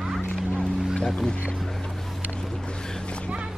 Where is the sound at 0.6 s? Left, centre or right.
Centre.